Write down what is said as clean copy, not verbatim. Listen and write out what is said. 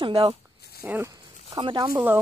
Bell and comment down below.